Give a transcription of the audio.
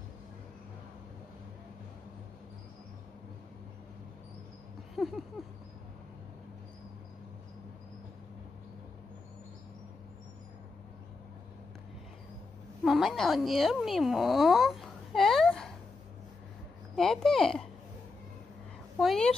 Mama ne oynuyor muyum? He? Nerede? Oynuyor.